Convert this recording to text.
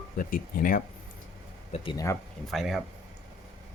เปิดติดเห็นไหมครับ เปิดติดนะครับ เห็นไฟไหมครับ